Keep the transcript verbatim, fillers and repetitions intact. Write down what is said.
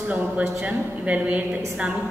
Long question, evaluate the Islamic.